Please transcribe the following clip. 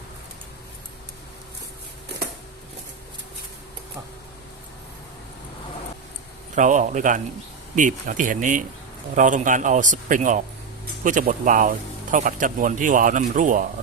เราออกด้วยการบีบอย่างที่เห็นนี้ เราทำการเอาสปริงออกเพื่อจะบดวาล์วเท่ากับจำนวนที่วาล์วนั้นมันรั่ว